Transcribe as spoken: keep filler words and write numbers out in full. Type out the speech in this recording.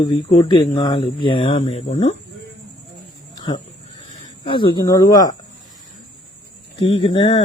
ဒီကိုးတစ်ငါးလို့ပြန်ရမယ်ပေါ့နော်ဟုတ်အဲဆိုကျွန်တော်တို့ကဒီကန